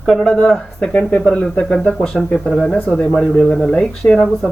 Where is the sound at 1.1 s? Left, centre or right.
Centre.